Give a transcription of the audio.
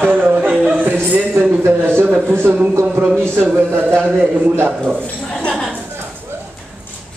Pero el presidente de mi federación me puso en un compromiso y voy a tratar de emularlo.